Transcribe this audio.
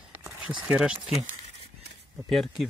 Wszystkie resztki, papierki.